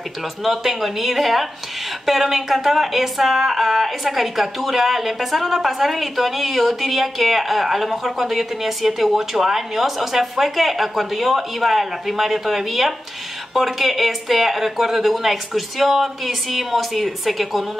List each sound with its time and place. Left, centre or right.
0.4 s speech: centre